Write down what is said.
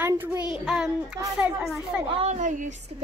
And we fed and I fed it. Arlo used to be.